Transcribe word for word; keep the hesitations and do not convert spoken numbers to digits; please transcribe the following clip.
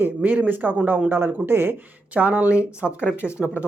మీరు మిస్ కాకుండా ఉండాలనుకుంటే ఛానల్ని సబ్స్క్రైబ్ చేసుకున్న ప్రతి.